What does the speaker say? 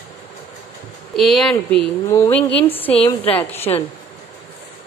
A and B moving in same direction.